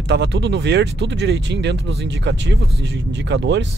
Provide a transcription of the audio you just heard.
Tava tudo no verde, tudo direitinho dentro dos indicativos, dos indicadores.